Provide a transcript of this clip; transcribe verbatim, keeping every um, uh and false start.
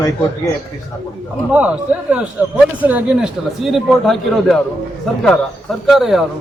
ಹೈಕೋರ್ಟ್ಗೆ ಪಿಟಿಷನ್ ಹಾಕೊಂಡಿದ್ದಾರೆ. ಅಲ್ವಾ? ಸ್ಟೇಟ್ ಪೊಲೀಸರು ಅಗೇನೆಸ್ಟ್ ಅಲ್ಲ. ಸಿ ರಿಪೋರ್ಟ್ ಹಾಕಿರೋದು ಯಾರು? ಸರ್ಕಾರ. ಸರ್ಕಾರ ಯಾರು?